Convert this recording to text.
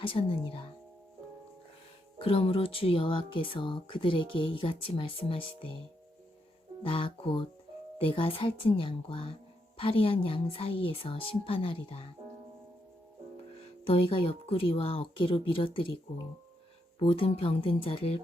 하셨느니라. 그러므로 주 여호와께서 그들에게 이같이 말씀하시되 나 곧 내가 살찐 양과 파리한 양 사이에서 심판하리라. 너희가 옆구리와 어깨로 밀어뜨리고 모든 병든 자를